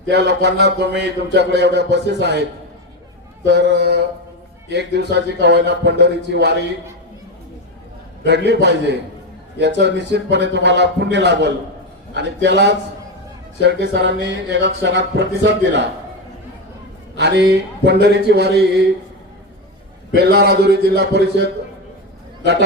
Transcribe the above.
त्या लोकांना तुम्ही तुमच्याकडे एवढ्या बसेस आहेत तर एक दिवसाची का होईना पंढरीची वारी घडली पाहिजे, याचं निश्चितपणे तुम्हाला पुण्य लागल. आणि त्यालाच शेळके सरांनी एका क्षणात प्रतिसाद दिला आणि पंढरीची वारी ही बेल्हे राजुरी जिल्हा परिषद गटा.